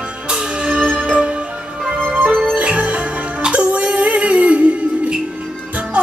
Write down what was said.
对。